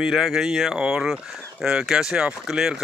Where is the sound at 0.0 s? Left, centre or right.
Centre.